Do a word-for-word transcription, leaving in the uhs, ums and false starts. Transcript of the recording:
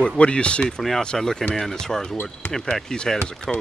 What, what do you see from the outside looking in as far as what impact he's had as a coach?